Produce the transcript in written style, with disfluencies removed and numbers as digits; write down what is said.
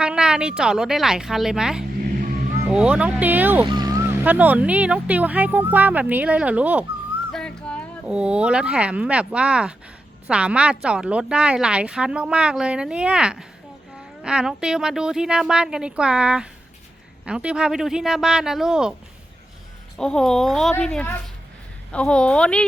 ข้างหน้านี่จอดรถได้หลายคันเลยไหม โอ้น้องติว ถนนนี่น้องติวให้กว้างๆแบบนี้เลยเหรอลูก ได้ครับ โอ้แล้วแถมแบบว่าสามารถจอดรถได้หลายคันมากๆเลยนะเนี่ย ได้ครับ น้องติวมาดูที่หน้าบ้านกันดีกว่า น้องติวพาไปดูที่หน้าบ้านนะลูก โอ้โห พี่เนี่ย โอ้โห นี่